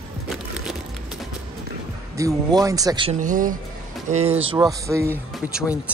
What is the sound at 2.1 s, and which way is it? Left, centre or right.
Speech, centre.